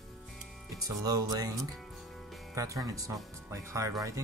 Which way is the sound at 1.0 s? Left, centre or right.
Centre.